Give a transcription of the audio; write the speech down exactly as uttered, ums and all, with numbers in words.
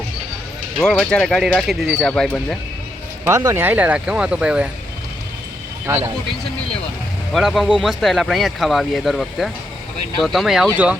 Road વચારે ગાડી રાખી દીધી છે આ ભાઈ બંને. વાંધો નહીં, હાલ્યા રાખે હું આ તો ભાઈ હવે હાલે. ટેન્શન નહીં લેવાનું. વડાપાઉં બહુ મસ્ત, એટલે આપણે અહીંયા જ ખાવા આવીએ દર વખતે. તો તમે આવજો.